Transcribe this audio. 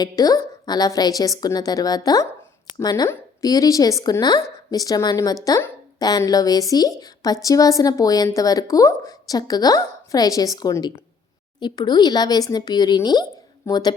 అలా ఫ్రై చేసుకున్న తర్వాత మనం ప్యూరీ చేసుకున్న మిశ్రమాన్ని మొత్తం ప్యాన్లో వేసి పచ్చివాసన పోయేంత వరకు చక్కగా ఫ్రై చేసుకోండి. ఇప్పుడు ఇలా వేసిన ప్యూరీని మూత